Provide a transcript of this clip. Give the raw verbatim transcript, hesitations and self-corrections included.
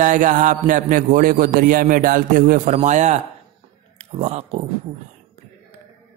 जाएगा। आपने अपने घोड़े को दरिया में डालते हुए फरमाया, वाक़ुफ़।